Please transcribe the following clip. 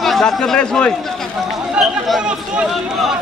Dacă vreți voi.